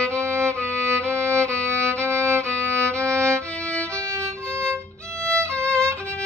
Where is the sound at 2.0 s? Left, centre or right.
Right.